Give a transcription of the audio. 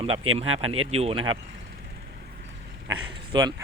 ำหรับ M 5000 SU นะครับ อ่ะส่วน